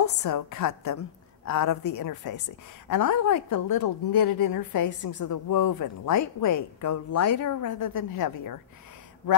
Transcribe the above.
Also cut them out of the interfacing. And I like the little knitted interfacings of the woven, lightweight, go lighter rather than heavier.